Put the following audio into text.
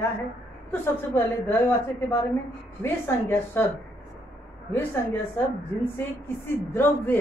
क्या है? तो सबसे पहले द्रव्यवाचक के बारे में, वे संज्ञा शब्द जिनसे किसी द्रव्य।